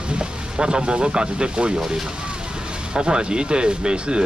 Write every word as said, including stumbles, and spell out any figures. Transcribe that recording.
我全部阁加一块鲑鱼予恁啦。我本来是一块美式的。